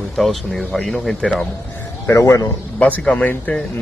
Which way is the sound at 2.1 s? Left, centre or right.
Left.